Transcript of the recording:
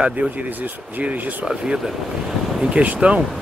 Deus dirigir sua vida. Em questão